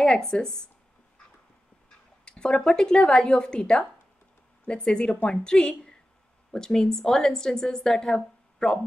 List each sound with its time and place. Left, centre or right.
0.3 s a woman's voice: centre
2.2 s a woman's voice: centre